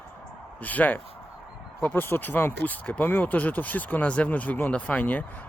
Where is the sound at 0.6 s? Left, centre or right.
Left.